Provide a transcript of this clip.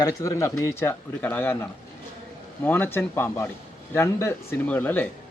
ചലച്ചിത്രങ്ങളിൽ അഭിനയിച്ച ഒരു കലാകാരനാണ് മോനച്ചൻ പാമ്പാടി. 2 സിനിമകളിൽ അല്ലേ?